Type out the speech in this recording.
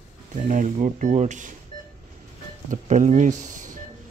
Then I'll go towards the pelvis.